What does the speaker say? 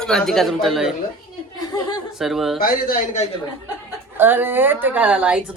राधिका जमतलंय सर्व. काय रे, आईने काय केलं? अरे, ते काय झालं आईचं?